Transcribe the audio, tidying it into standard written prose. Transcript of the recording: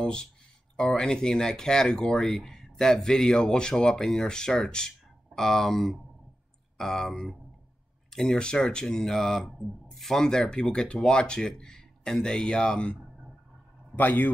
Or anything in that category, that video will show up in your search. And from there, people get to watch it, and they, by you